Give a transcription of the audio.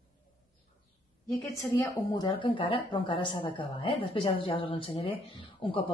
I aquest seria un model que encara, però encara s'ha d'acabar, eh? Després ja us l'ensenyaré un cop.